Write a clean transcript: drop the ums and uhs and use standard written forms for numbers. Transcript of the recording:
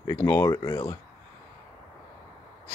Ignore it really.